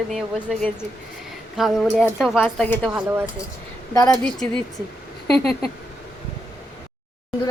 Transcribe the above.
নিয়ে বসে গেছি খাবে বলে, এত পাস্তা খেতে ভালোবাসে। দাঁড়া, দিচ্ছি দিচ্ছি। বন্ধুরা।